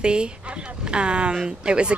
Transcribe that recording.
It was a